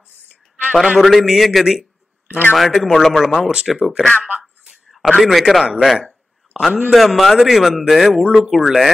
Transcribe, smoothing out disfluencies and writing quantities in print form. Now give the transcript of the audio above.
பரம்பொருளை நீயே கதி, நான் மாட்டுக்கு மொள்ள மொள்ளமா ஒரு ஸ்டெப் வைக்கிறேன் அப்படின்னு வைக்கிறான்ல. அந்த மாதிரி வந்து உள்ளுக்குள்ள.